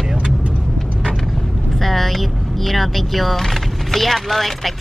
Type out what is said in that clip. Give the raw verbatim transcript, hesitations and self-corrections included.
So you you don't think you'll so you have low expectations.